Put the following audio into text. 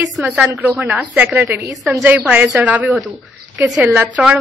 સ્મશાન ગૃહના સેક્રેટરી સંજયભાઈએ જણાવ્યું હતું કે છેલ્લા 3